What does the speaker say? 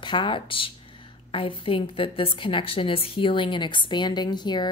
Patch. I think that this connection is healing and expanding here.